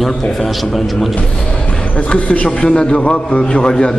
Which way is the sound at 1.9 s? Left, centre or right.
Left.